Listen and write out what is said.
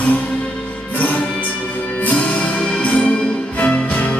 What we know.